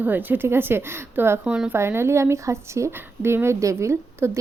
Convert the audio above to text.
হয়েছে, ঠিক আছে। তো এখন ফাইনালি আমি খাচ্ছি ডিমের ডেভিল। তো।